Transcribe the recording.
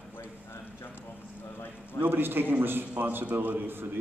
Nobody's taking responsibility for the